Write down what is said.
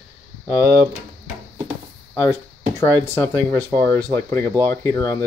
I tried something as far as like putting a block heater on